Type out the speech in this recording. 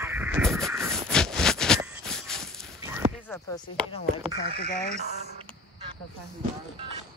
He's a pussy. He don't like to talk to guys. That's how he barks.